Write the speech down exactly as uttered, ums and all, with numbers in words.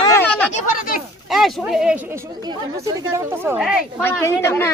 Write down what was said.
এই লুচি দেখি করতেছো?